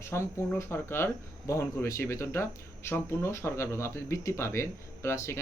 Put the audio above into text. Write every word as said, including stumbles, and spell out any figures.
সম্পূর্ণ সরকার বহন করবে, সেই বেতনটা সম্পূর্ণ সরকার বহন, আপনি বৃত্তি পাবেন, প্লাস সেখানে।